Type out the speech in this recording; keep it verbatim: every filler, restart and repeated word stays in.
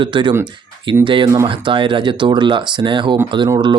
ഓരോരുത്തരും ഇന്ത്യ എന്ന മഹത്തായ രാജ്യത്തോടുള്ള സ്നേഹവും അതിനോടുള്ള.